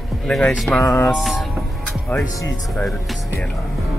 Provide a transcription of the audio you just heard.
お願いします。IC 使えるってすげえな。